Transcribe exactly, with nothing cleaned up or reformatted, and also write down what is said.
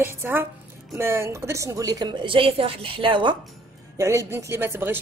ريحتها ما نقدرش نقول لكم، جاية فيها واحد الحلاوة، يعني البنت اللي ما تبغيش.